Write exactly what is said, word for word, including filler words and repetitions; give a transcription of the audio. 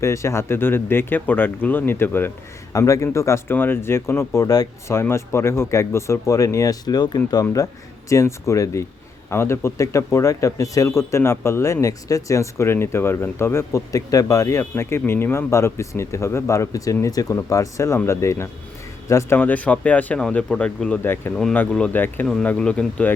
এসে হাতে ধরে দেখে প্রোডাক্টগুলো নিতে পারেন। আমরা কিন্তু কাস্টমারের যে কোনো প্রোডাক্ট ছয় মাস পরে হোক, এক বছর পরে নিয়ে আসলেও কিন্তু আমরা চেঞ্জ করে দিই। আমাদের প্রত্যেকটা প্রোডাক্ট আপনি সেল করতে না পারলে নেক্সটে চেঞ্জ করে নিতে পারবেন। তবে প্রত্যেকটা বারই আপনাকে মিনিমাম বারো পিস নিতে হবে, বারো পিসের নিচে কোনো পার্সেল আমরা দেই না। জাস্ট আমাদের শপে আসেন, আমাদের প্রোডাক্টগুলো দেখেন, ওড়নাগুলো দেখেন, ওড়নাগুলো কিন্তু।